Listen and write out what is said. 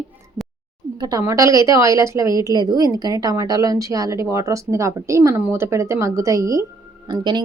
ఇంకా టమాటాలకి అయితే ఆయిల్ అసలు వేయట్లేదు, ఎందుకంటే టమాటాలోంచి ఆల్రెడీ వాటర్ వస్తుంది కాబట్టి మనం మూత పెడితే మగ్గుతాయి. అందుకని.